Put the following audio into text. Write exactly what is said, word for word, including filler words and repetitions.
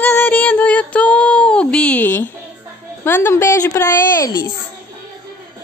Galerinha do YouTube! Manda um beijo pra eles.